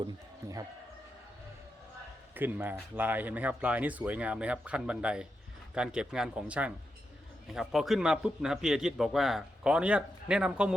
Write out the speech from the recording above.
นี่ครับ ขึ้นมาลายเห็นไหมครับ ลายนี้สวยงามเลยครับ ขั้นบันไดการเก็บงานของช่าง นะครับพอขึ้นมาปุ๊บนะครับพี่อาทิตย์บอกว่าขออนุญาตแนะนำข้อมูล